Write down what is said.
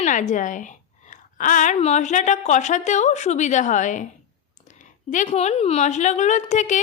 না যায়, আর মশলাটা কষাতেও সুবিধা হয়। দেখুন, মশলাগুলোর থেকে।